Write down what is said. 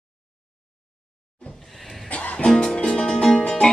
(no speech)